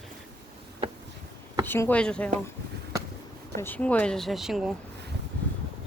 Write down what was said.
신고해주세요. 신고해주세요, 신고.